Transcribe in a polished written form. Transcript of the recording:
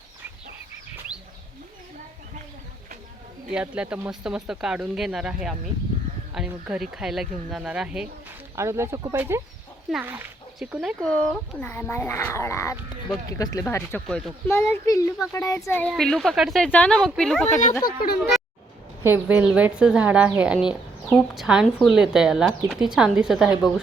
यातल्या आता मस्त मस्त काढून घेणार आहे आम्ही आणि मग घरी खायला घेऊन जाणार आहे. आरोग्याला चक्कू पाहिजे? नाही. चिकू नाही को? नाही, मला आवडत. बघ की कसले भारी चक्कू आहे तो. मला पिल्लू पकडायचं आहे. पिल्लू पकडचाय, जा ना मग पिल्लू पकडचं. पकडून. हे वेल्वेटचं झाड आहे आणि खूप छान फुल येतं याला. किती छान दिसत आहे बघू.